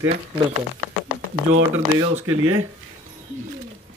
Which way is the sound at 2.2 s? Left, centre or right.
Right.